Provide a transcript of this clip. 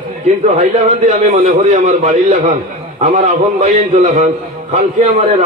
কিন্তু হাইলাকান্দি আমি মনে করি আমার বাড়ির লাখান, আমার আপন ভাইয়াইন্তর লাখান। কালকে আমারে।